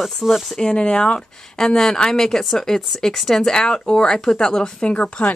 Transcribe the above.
It slips in and out, and then I make it so it extends out, or I put that little finger punch.